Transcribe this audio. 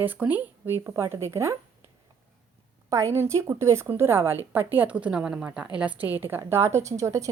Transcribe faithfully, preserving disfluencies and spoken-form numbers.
వేసుకుని వీపు పాటు దగ్గర పైనుంచి కుట్టు వేసుకుంటూ రావాలి. పట్టి అతుకుతున్నాం అనమాట. ఇలా స్ట్రేట్గా డాట్ వచ్చిన చోట.